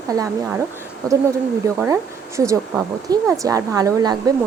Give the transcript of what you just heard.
তাহলে আমি আরও নতুন নতুন ভিডিও করার সুযোগ পাবো, ঠিক আছে? আর ভালোও লাগবে।